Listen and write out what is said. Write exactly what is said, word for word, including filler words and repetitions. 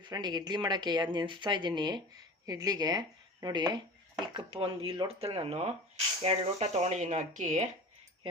Friend, ಈಗ ಇಡ್ಲಿ ಮಾಡೋಕ್ಕೆ ಅದು ನೆನೆಸ್ತಾ ಇದ್ದೀನಿ ಇಡ್ಲಿಗೆ. ನೋಡಿ, ಈ ಕಪ್ಪು ಒಂದು ಈ ಲೋಟದಲ್ಲಿ ನಾನು ಎರಡು ಲೋಟ ತೊಗೊಂಡಿದ್ದೀನಿ ಅಕ್ಕಿ.